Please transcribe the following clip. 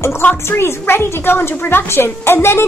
And clock 3 is ready to go into production, and then